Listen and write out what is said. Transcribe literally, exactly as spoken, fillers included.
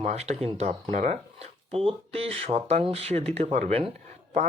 মাছটা কিন্তু আপনারা প্রতি শতাংশে দিতে পারবেন।